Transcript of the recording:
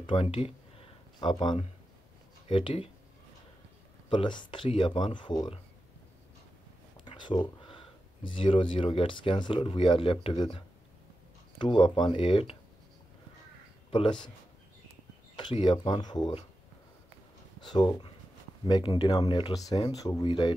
20 upon 80 plus 3 upon 4. So 0 0 gets cancelled. We are left with 2 upon 8 plus 3 upon 4. So making denominator same, so we write.